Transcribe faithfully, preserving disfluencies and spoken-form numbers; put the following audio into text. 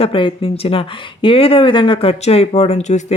ప్రయత్నించినా ఏదో విధంగా ఖర్చు అయిపోవడం చూస్తే.